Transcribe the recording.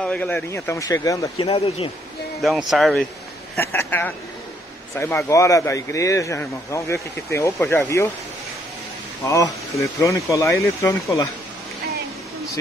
Oi, galerinha, estamos chegando aqui, né, Dudinho? Dá um salve aí. Saímos agora da igreja, irmão. Vamos ver o que que tem. Opa, já viu? Ó, eletrônico lá, eletrônico lá. É.